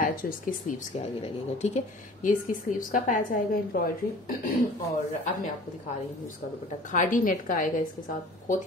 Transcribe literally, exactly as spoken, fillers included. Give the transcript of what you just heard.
Patch जो इसके sleeves के आगे लगेगा, ठीक है। ये इसकी स्लीव्स का पैच आएगा एम्ब्रॉयडरी। और अब मैं आपको दिखा रही हूँ इसका दुपट्टा, खाड़ी नेट का आएगा इसके साथ, बहुत।